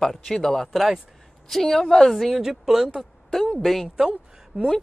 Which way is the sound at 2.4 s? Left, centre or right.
Centre.